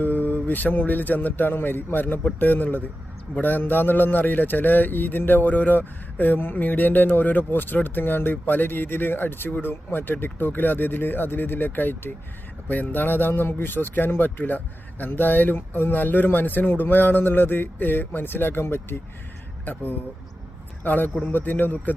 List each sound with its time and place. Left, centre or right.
0.0 s a man's voice: left